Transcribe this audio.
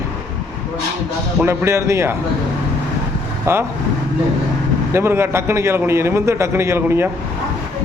முன்ன எப்படியா இருந்தீங்க? ஆ, நிமிருங்க. டக்குன்னு கீழே குனிங்க. நிமிர்ந்து டக்குன்னு கீழே குனிங்க.